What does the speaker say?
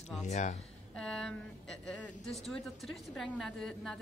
Wat. Dus door dat terug te brengen naar de